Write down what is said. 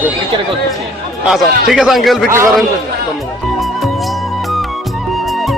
বিক্রি করতেছি। আচ্ছা ঠিক আছে আঙ্কেল, বিক্রি করেন। ধন্যবাদ।